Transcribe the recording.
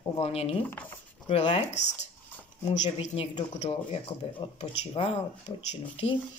Uvolněný. Relaxed. Může být někdo, kdo jakoby odpočívá, odpočinutý.